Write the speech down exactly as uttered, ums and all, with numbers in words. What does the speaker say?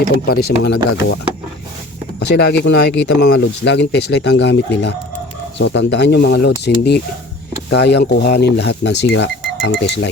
Pampari sa mga nagagawa. Kasi lagi ko nakikita mga lods, laging test light ang gamit nila. So tandaan nyo mga lods, hindi kayang kuhanin lahat ng sira ang test light.